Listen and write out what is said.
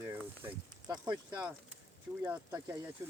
Цей. Та хоч цю я таке, я цю.